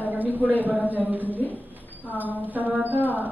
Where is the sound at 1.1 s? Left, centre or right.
Right.